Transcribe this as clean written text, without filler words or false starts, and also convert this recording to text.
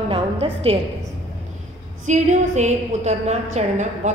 Down the staircase. सीढ़ियों से उतरना चढ़ना बहुत।